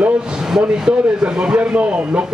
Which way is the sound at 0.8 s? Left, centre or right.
Right.